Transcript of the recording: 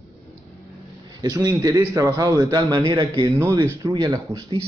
Es un interés trabajado de tal manera que no destruya la justicia.